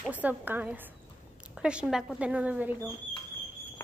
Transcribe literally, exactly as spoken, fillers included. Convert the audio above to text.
What's up, guys? Christian back with another video.